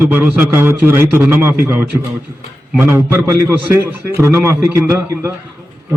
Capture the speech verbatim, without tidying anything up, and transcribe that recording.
భరోసా కావచ్చు, రైతు రుణమాఫీ కావచ్చు. మన ఉప్పర్పల్లికి వస్తే రుణమాఫీ కింద.